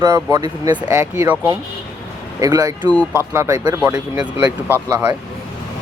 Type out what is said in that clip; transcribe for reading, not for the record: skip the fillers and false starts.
Body fitness একই রকম, এগুলো একটু পাতলা টাইপের, বডি ফিটনেসগুলো একটু পাতলা হয়।